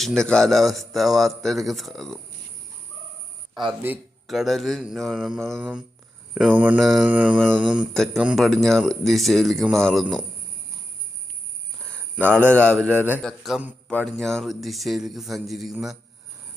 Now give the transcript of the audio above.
കാലാവസ്ഥാ വാർത്തയിലേക്ക് സ്വാഗതം. അറബിക്കടലിൽ ന്യൂനമർദ്ദം രൂപമെന്നും തെക്കൻ പടിഞ്ഞാറ് ദിശയിലേക്ക് മാറുന്നു. നാളെ രാവിലെ വരെ തെക്കൻ പടിഞ്ഞാറ് ദിശയിലേക്ക് സഞ്ചരിക്കുന്ന.